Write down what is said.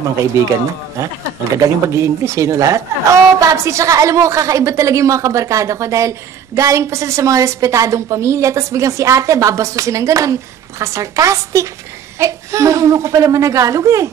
Mga kaibigan mo, ha? Ang gagaling mag-i-English, eh, no, lahat? Oo, Papsi. Tsaka alam mo, kakaiba talaga yung mga kabarkada ko dahil galing pa sila sa mga respetadong pamilya, tapos biglang si ate, babastusin ng ganun. Baka sarcastic. Eh, marunong ko pala managalog eh.